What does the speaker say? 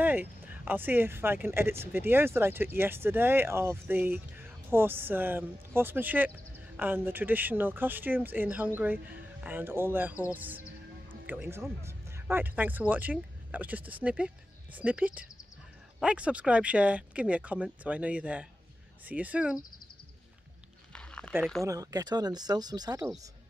I'll see if I can edit some videos that I took yesterday of the horsemanship and the traditional costumes in Hungary and all their horse goings on. Right, thanks for watching. That was just a snippet. Like, subscribe, share, give me a comment so I know you're there. See you soon. I better go on, get on and sell some saddles.